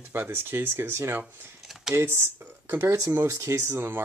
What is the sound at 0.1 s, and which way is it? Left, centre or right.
Speech, right.